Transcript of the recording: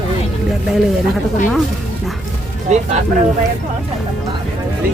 เลือกได้เลยนะคะทุกคนเนาะนะ